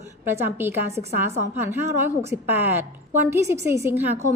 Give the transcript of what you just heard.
ประจำปีการศึกษา 2568 วันที่ 14 สิงหาคม